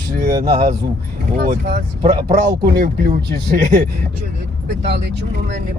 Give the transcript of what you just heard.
На газу. У нас От. газ. Пралку не включиш. Питали, чому ми не